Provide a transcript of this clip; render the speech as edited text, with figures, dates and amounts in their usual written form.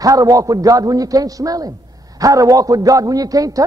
How to walk with God when you can't smell Him. How to walk with God when you can't touch